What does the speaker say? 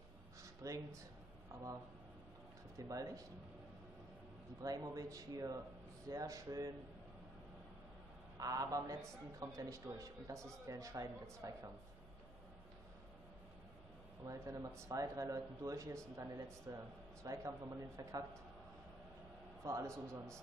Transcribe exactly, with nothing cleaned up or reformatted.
Springt, aber trifft den Ball nicht. Ibrahimovic hier sehr schön. Aber am letzten kommt er nicht durch. Und das ist der entscheidende Zweikampf. Wo man halt dann immer zwei, drei Leuten durch ist und dann der letzte Zweikampf, wenn man den verkackt, war alles umsonst.